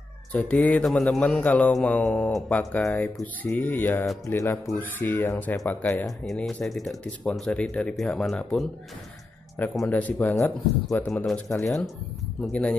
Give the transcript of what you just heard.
Jadi teman-teman kalau mau pakai busi ya belilah busi yang saya pakai ya. Ini saya tidak disponsori dari pihak manapun. Rekomendasi banget buat teman-teman sekalian. Mungkin hanya